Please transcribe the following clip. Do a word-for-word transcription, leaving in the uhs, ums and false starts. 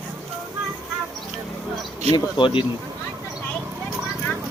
นี่บักถั่วดิน